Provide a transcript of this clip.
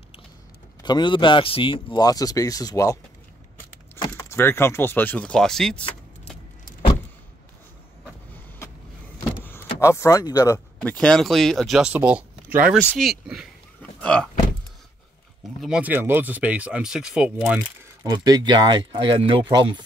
Coming to the back seat, lots of space as well. It's very comfortable, especially with the cloth seats. Up front, you've got a mechanically adjustable driver's seat. Once again, loads of space. I'm 6'1". I'm a big guy. I got no problem.